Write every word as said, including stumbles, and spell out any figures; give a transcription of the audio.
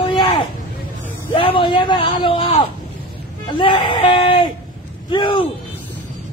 ရဲ့ရဲဘော်ရဲဘက်အားလုံးအားအလေးပြူ။